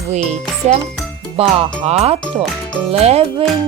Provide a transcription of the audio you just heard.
Багато левенят.